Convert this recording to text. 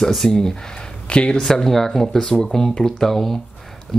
Assim, queira se alinhar com uma pessoa com um Plutão.